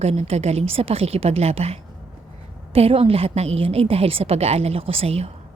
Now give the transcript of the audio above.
Ganun kagaling sa pakikipaglaban. Pero ang lahat ng iyon ay dahil sa pag-aalala ko sa'yo.